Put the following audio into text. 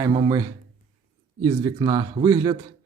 Маємо ми із вікна вигляд.